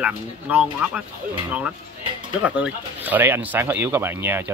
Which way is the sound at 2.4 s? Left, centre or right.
Centre.